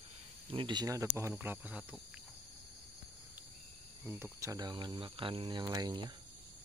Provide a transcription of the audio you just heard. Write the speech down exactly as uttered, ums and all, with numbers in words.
Ini di sini ada pohon kelapa satu untuk cadangan makan yang lainnya.